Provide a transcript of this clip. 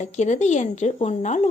நடக்கிறது என்று உன்னால்.